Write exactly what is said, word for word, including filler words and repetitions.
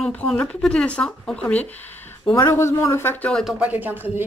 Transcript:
Allons prendre le plus petit dessin en premier. Bon, malheureusement, le facteur n'étant pas quelqu'un de très délicat,